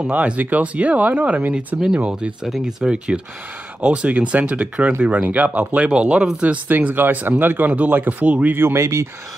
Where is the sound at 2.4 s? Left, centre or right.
Centre.